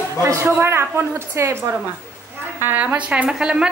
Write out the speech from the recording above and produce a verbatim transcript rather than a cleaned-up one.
আর শোভার আপন হচ্ছে বড় মা, আর আমার সাইমা খালাম্মার।